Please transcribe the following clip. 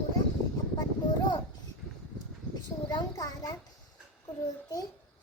173. Shivaram Karanth ಕೃತಿ.